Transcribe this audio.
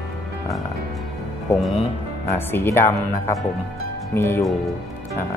ผง สีดำนะครับผมมีอยู่